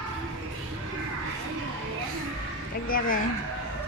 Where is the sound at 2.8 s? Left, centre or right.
Left.